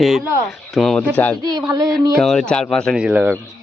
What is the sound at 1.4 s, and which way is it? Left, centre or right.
Speech, right.